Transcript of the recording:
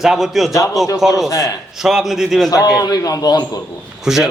যাবতীয় যত খরচ সব আপনি দিয়ে দিবেন তাকে, আমি বহন করব। খুশি।